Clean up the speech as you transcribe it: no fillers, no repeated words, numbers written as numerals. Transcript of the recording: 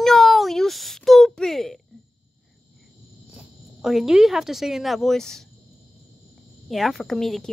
No, you stupid! Okay, do you have to sing in that voice? Yeah, for comedic.